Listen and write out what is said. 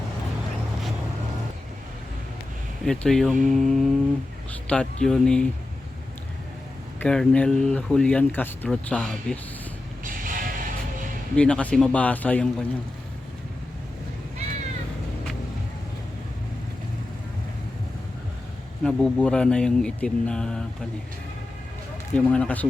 Ito yung statue ni Colonel Julian Castro Chavez. Hindi na kasi mabasa yung kanya. Nabubura na yung itim na kanya. Yung mga nakasulat.